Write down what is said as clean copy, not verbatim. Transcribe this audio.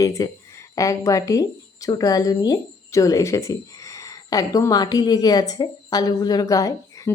এই যে এক বাটি ছোটো আলু নিয়ে চলে এসেছি, একদম মাটি লেগে আছে আলুগুলোর গায়ে।